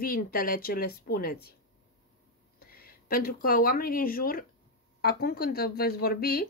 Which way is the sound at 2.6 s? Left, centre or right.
Left.